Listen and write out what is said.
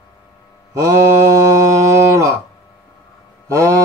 Hola.